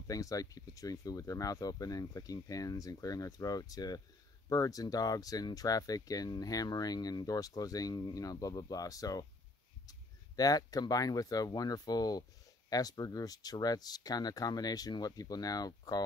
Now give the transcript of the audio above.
Things like people chewing food with their mouth open and clicking pins and clearing their throat, to birds and dogs and traffic and hammering and doors closing, you know, blah, blah, blah. So that combined with a wonderful Asperger's Tourette's kind of combination, what people now call